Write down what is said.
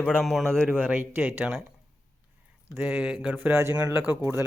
പെടാൻ പോണത് ഒരു വെറൈറ്റി ആയിട്ടാണ്. ഇത് ഗൾഫ് രാജ്യങ്ങളിലൊക്കെ കൂടുതൽ.